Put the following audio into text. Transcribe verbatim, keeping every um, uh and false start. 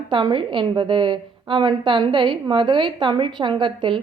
தமிழ் என்பது. அவன் தந்தை மதுரைத் தமிழ்ச் சங்கத்தில்.